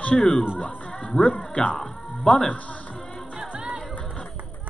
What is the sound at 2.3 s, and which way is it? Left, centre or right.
Speech, left.